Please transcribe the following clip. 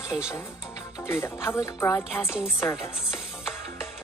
Through the Public Broadcasting Service.